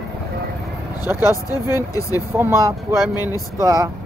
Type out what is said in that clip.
Siaka Stevens is a former prime minister.